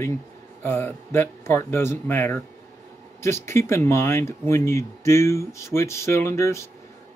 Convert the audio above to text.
That part doesn't matter. Just keep in mind when you do switch cylinders,